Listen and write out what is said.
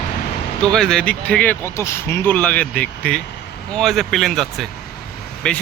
তো গাইজ এদিক থেকে কত সুন্দর লাগে দেখতে। ওই যে প্লেন যাচ্ছে। বেশি।